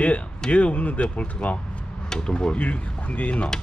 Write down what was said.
얘 없는데 볼트가. 어떤 볼트? 이렇게 큰 게 있나?